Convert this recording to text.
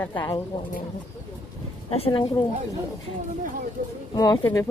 Tahu ngomong. Saya seneng kerupuk. Mau.